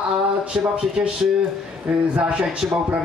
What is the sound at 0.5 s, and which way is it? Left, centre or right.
Speech, centre.